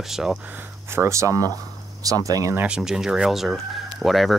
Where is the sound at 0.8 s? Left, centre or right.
Right.